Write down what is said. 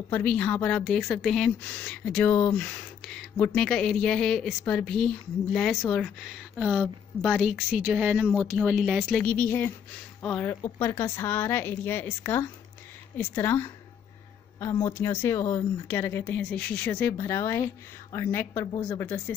ऊपर भी यहाँ पर आप देख सकते हैं जो घुटने का एरिया है, इस पर भी लेस और बारीक सी जो है ना मोतियों वाली लेस लगी हुई है और ऊपर का सारा एरिया इसका इस तरह मोतियों से और क्या कहते हैं इसे शीशों से भरा हुआ है और नेक पर बहुत ज़बरदस्त।